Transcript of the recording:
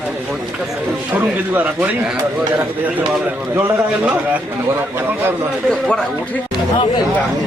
Showroom কে দিবা রাখবাড়ি জলঢাকা গেল। ওরা উঠে।